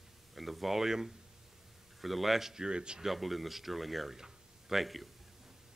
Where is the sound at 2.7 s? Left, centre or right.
Right.